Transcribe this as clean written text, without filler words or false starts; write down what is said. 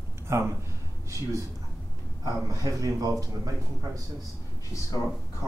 She was heavily involved in the making process. She